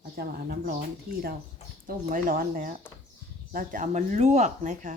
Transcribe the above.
เราจะมาเอาน้ำร้อนที่เราต้มไว้ร้อนแล้ว เราจะเอามาลวกนะคะ